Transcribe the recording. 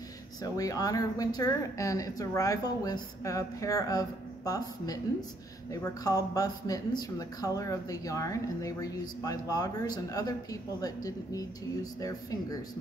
So we honor winter and its arrival with a pair of buff mittens. They were called buff mittens from the color of the yarn, and they were used by loggers and other people that didn't need to use their fingers.